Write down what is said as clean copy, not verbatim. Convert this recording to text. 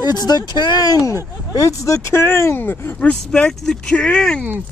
It's the king! It's the king! Respect the king!